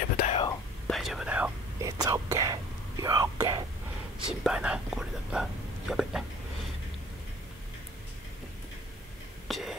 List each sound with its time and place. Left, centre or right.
0.2 s whispering: left
0.8 s whispering: centre
4.3 s speech: centre
9.5 s a sound: centre